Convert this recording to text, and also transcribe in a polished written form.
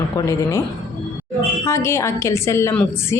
ಅಂದ್ಕೊಂಡಿದ್ದೀನಿ. ಹಾಗೆ ಆ ಕೆಲಸ ಎಲ್ಲ ಮುಗಿಸಿ.